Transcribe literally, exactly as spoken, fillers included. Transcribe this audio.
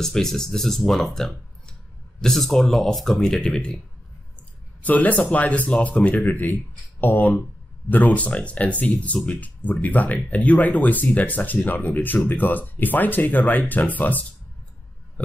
Spaces. This is one of them. This is called law of commutativity. So let's apply this law of commutativity on the road signs and see if this would be, would be valid. And you right away see that's actually not going to be true, because if I take a right turn first,